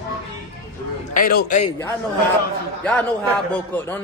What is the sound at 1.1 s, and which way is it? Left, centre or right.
Speech, left.